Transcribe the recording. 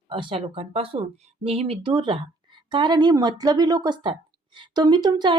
अशा लोकांपासून नेहमी दूर राहा, कारण हे मतलबी लोक असतात. तुम्ही तुमचं.